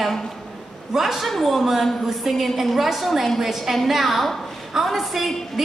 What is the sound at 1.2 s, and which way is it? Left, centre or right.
A man's voice, centre.